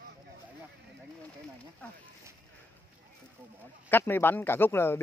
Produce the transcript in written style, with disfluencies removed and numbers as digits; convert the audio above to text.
Cắt mới bắn cả gốc là.